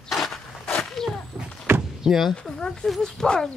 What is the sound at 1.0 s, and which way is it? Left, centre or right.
Walk, centre.